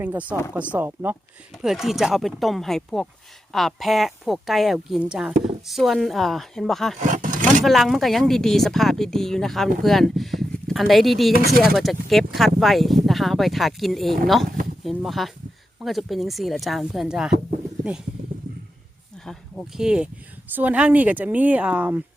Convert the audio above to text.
เป็นกระสอบกระสอบเนาะเพื่อที่จะเอาไปต้มให้พวก แพะพวกไก่เอากินจ้าส่วนเห็นบ่คะมันฝรั่งมันก็ยังดีๆ สภาพดีๆอยู่นะคะเพื่อนๆอันใดดีๆจังซี่ก็จะเก็บคัดไว้นะคะไว้ถ่ากินเองเนาะเห็นบ่คะมันก็จะเป็นจังซี่แหละจ้าเพื่อนจ้านี่ นะคะโอเค ส่วนทางนี้ก็จะมี